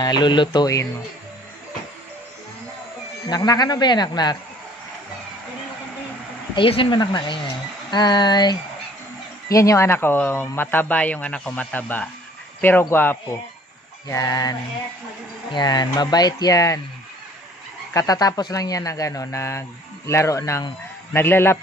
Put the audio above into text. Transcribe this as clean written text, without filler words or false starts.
Lulutuin mo. Naknak, ano ba yan, naknak? Ayusin mo, naknak. Ayan. Ay. Yan yung anak ko. Mataba yung anak ko, mataba. Pero gwapo. Yan. Yan. Mabait yan. Katatapos lang yan naglaro ng, naglalap.